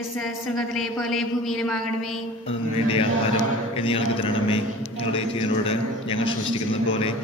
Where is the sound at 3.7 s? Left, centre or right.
Centre.